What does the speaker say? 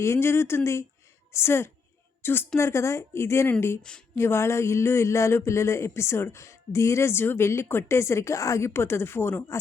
ఏం జరుగుతుంది సార్? చూస్తున్నారు కదా, ఇదేనండి ఇవాళ ఇల్లు ఇల్లాలు పిల్లల ఎపిసోడ్. ధీరజ్ వెళ్ళి కొట్టేసరికి ఆగిపోతుంది ఫోను.